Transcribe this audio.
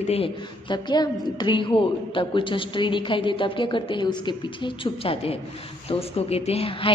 हैं तो आप क्या, ट्री हो तो आपको जस्ट ट्री दिखाई दे तो आप क्या करते हैं, उसके पीछे छुप जाते हैं, तो उसको कहते हैं।